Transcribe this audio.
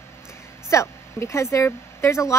So, because there's a lot